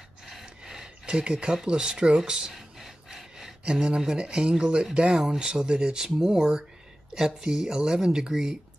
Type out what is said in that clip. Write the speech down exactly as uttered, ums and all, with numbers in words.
Take a couple of strokes, and then I'm gonna angle it down so that it's more at the eleven degree.